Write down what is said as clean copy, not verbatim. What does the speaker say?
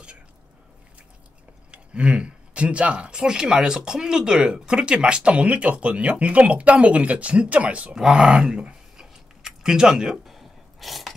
진짜 솔직히 말해서 컵누들 그렇게 맛있다 못 느꼈거든요. 이거 먹다 먹으니까 진짜 맛있어. 와, 이거 괜찮은데요?